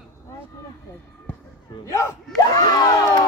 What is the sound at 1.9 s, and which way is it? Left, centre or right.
Speech, left.